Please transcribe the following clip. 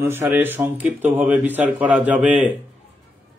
অনুসারে সংক্ষিপ্তভাবে বিচার করা যাবে।